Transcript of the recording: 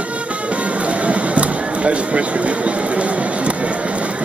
Ej, friske.